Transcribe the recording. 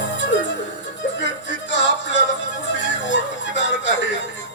जिथं आपल्याला कुणी ओळखणार नाही.